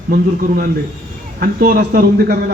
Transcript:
मंजूर करून आणले आणि तो रस्ता रुंदीकरणाला.